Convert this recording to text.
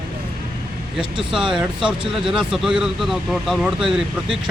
ಎಷ್ಟು 2000 ಚಿಲ್ಲರೆ ಜನ ಸತ್ತೋಗಿರೋದಂತ ತಾವು ನೋಡ್ತಾ ಇದ್ದೀರಿ. ಪ್ರತಿ ಕ್ಷಣ.